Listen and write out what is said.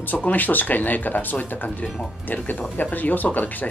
そこの人しかいないから、そういった感じでも出るけど、やっぱりよそから来た。